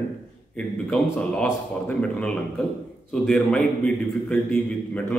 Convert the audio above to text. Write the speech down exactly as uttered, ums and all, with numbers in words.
It becomes a loss for the maternal uncle. So there might be difficulty with maternal.